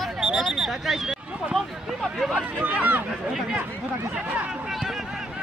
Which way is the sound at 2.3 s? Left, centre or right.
Centre.